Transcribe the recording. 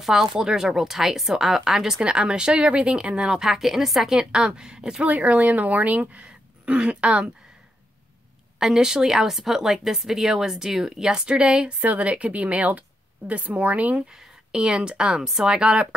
File folders are real tight, so I'm gonna show you everything, and then I'll pack it in a second. It's really early in the morning. Initially, I was supposed, like, this video was due yesterday so that it could be mailed this morning, and so I got up